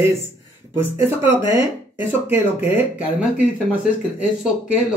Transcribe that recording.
Es. Pues eso que lo que es, eso que lo que es, que además que dice más es que eso que lo